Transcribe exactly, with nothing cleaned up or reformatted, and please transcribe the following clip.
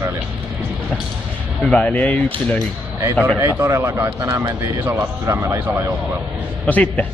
Hyvä, eli ei yksilöihin. Ei, to- ei todellakaan, että tänään mentiin isolla sydämellä, isolla joukkueella. No sitten.